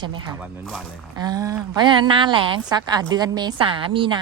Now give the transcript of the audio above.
ใช่ไหมคะ วันเว้นวันเลยครับ เพราะฉะนั้นหน้าแล้งสักเดือนเมษามีนา